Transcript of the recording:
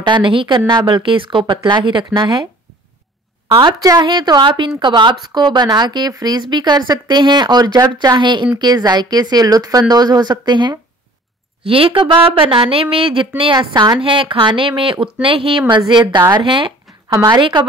नहीं करना, बल्कि इसको पतला ही रखना है। आप चाहें तो आप इन कबाब्स को बना के फ्रीज़ भी कर सकते हैं और जब चाहें इनके जायके से लुत्फ़अंदोज़ हो सकते हैं। ये कबाब बनाने में जितने आसान हैं, खाने में उतने ही मज़ेदार हैं। हमारे कबाब।